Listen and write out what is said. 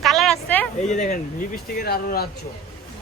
Colour আছে। এই যে দেখেন লিপস্টিকের আরো রাজ্য।